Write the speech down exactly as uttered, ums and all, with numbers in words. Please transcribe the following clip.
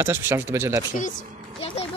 Ja też myślałem, że to będzie lepsze. Kiedyś, ja tutaj.